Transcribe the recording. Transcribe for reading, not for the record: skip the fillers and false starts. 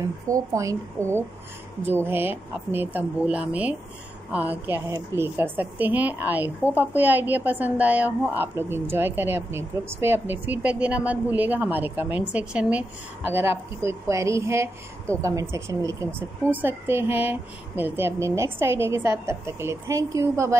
4.0 जो है अपने तंबोला में क्या है प्ले कर सकते हैं। I hope आपको ये आइडिया पसंद आया हो। आप लोग एंजॉय करें अपने ग्रुप्स पे, अपने फीडबैक देना मत भूलिएगा हमारे कमेंट सेक्शन में। अगर आपकी कोई क्वेरी है तो कमेंट सेक्शन में लिख के मुझसे पूछ सकते हैं। मिलते हैं अपने नेक्स्ट आइडिया के साथ, तब तक के लिए thank you, bye bye.